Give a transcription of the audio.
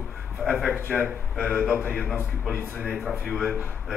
W efekcie do tej jednostki policyjnej trafiły